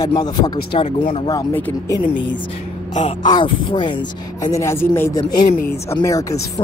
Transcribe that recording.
Motherfucker started going around making enemies, our friends, and then as he made them enemies, America's friends.